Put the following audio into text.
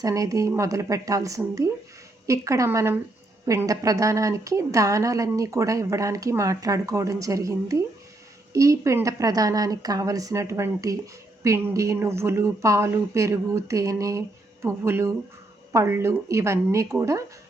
అనేది మొదలు పెట్టాల్సి ఉంది. ఇక్కడ మనం పిండ ప్రదానానికి దానాలన్నీ కూడా ఇవ్వడానికి మాట్లాడుకోవడం జరిగింది. ఈ పిండ ప్రదానానికి కావలసినటువంటి పిండి, నువ్వులు, పాలు, పెరుగు, తేనె, పువ్వులు, పళ్ళు ఇవన్నీ కూడా.